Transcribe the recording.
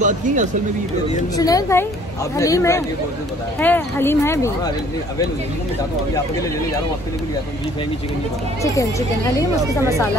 बात की असल में भी। जुनैद भाई हलीम है, हलीम है भी। चिकन हलीम, उसके साथ मसाला।